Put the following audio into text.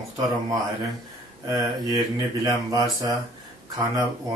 Muxtarov Mahirin yerini bilən varsa, Kanal.